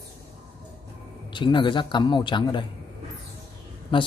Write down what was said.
Chính là cái jack cắm màu trắng ở đây. Nó.